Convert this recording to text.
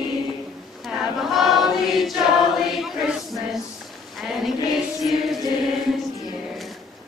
Have a holly jolly Christmas, and in case you didn't hear,